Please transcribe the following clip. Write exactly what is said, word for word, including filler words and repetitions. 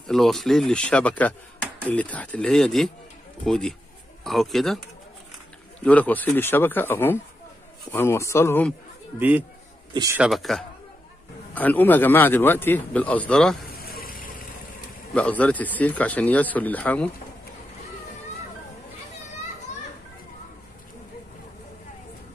اللي واصلين للشبكة اللي تحت، اللي هي دي ودي اهو كده. دولك واصلين للشبكة اهم، وهنوصلهم بالشبكة. هنقوم يا جماعة دلوقتي بالقصدرة، بقصدرة السلك عشان يسهل لحامه.